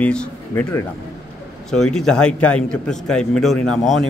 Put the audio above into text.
Is Medorrhinum. So it is the high time to prescribe Medorrhinum on.